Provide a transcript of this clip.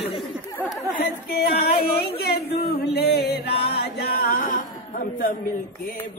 सज के आएंगे दूल्हे राजा, हम सब मिलके।